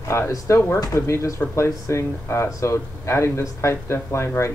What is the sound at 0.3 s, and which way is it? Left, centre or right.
Speech, left.